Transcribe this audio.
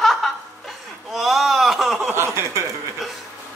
와우. 왜?